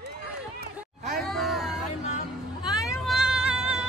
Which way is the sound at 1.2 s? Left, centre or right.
Centre.